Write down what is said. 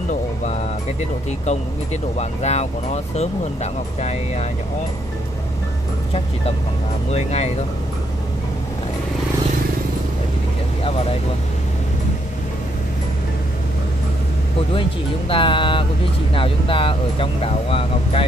Độ và cái tiến độ thi công cũng như tiến độ bàn giao của nó sớm hơn đảo Ngọc Trai nhỏ, chắc chỉ tầm khoảng 10 ngày thôi. Đấy, thì mình sẽ vẽ vào đây luôn. Cô chú anh chị chúng ta, cô chú anh chị nào chúng ta ở trong đảo Ngọc Trai.